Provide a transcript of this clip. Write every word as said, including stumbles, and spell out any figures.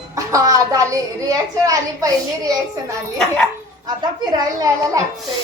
हा, झाली रिॲक्शन आली, पहिली रिॲक्शन आली. आता फिरायला न्यायला लागतंय.